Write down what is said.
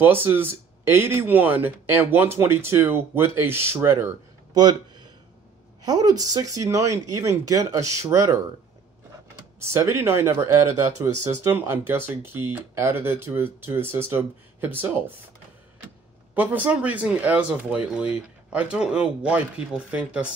Buses 81 and 122 with a shredder. But how did 69 even get a shredder? 79 never added that to his system. I'm guessing he added it to his system himself. But for some reason, as of lately, I don't know why people think that